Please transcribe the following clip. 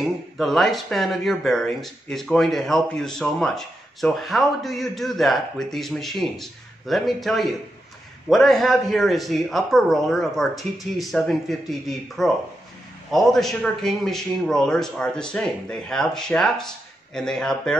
The lifespan of your bearings is going to help you so much. So how do you do that with these machines? Let me tell you. What I have here is the upper roller of our TT750D Pro. All the sugarcane machine rollers are the same. They have shafts and they have bearings.